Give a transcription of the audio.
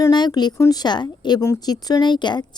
চিত্রনায়ক লিখন শাহ এবং চিত্রনায়িকা।